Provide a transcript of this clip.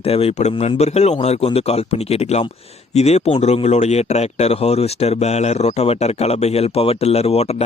தேவைப்படும் நண்பர்கள் ஓனருக்கு வந்து கால் பண்ணி கேட்டுக்கலாம். இதே போன்று உங்களுடைய tractor, harvester, baler, rotavator, கலப்பைகள், power tiller, water.